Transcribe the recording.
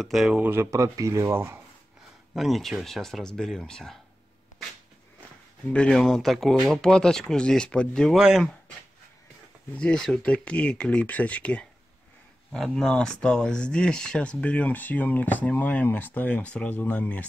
Это его уже пропиливал. Ну ничего, сейчас разберемся. Берем вот такую лопаточку, здесь поддеваем. Здесь вот такие клипсочки. Одна осталась здесь. Сейчас берем съемник, снимаем и ставим сразу на место.